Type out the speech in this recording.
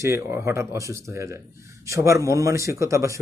সে হঠাৎ অসুস্থ হয়ে যায়। সবার মন মানসিকতা বা।